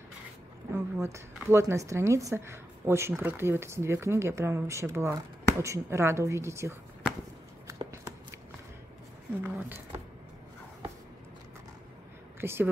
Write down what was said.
Вот. Плотная страница. Очень крутые вот эти две книги. Я прям вообще была очень рада увидеть их. Вот. Красивый.